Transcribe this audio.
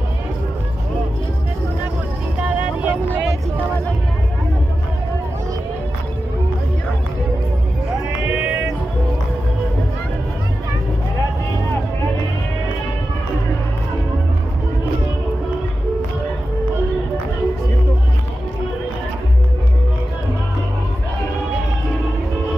Una bolsita de 10 pesos.